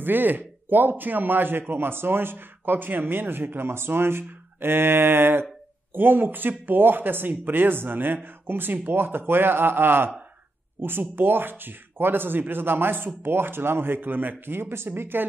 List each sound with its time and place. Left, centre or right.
0.0 s a man's voice: right